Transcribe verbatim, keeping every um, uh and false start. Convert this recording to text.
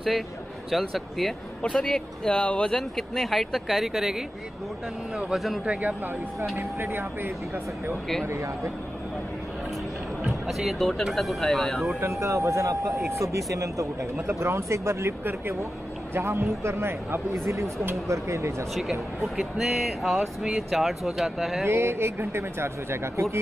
से चल सकती है। और सर ये वजन कितने हाइट तक कैरी करेगी? ये दो टन वजन उठाएगी। आप ना इसका नेम प्लेट यहाँ पे दिखा सकते हो हमारे यहाँ पे। अच्छा, ये दो टन तक उठाएगा। यहाँ दो टन का वजन आपका एक सौ बीस एम एम तक उठाएगा। मतलब ग्राउंड से एक बार लिफ्ट करके वो जहाँ मूव करना है आप इजीली उसको मूव करके ले जा सकते हो। ठीक है। और कितने आवर्स में ये चार्ज हो जाता है? ये एक घंटे में चार्ज हो जाएगा, क्योंकि।